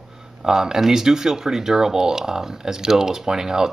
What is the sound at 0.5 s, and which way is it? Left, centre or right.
Speech, centre.